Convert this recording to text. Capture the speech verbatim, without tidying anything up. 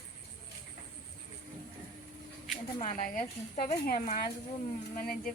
এটা মারা গেছে। তবে হ্যাঁ, মাছ মানে যে।